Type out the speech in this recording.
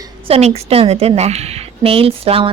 So next வந்துட்டு இந்த நெயில்ஸ்லாம்.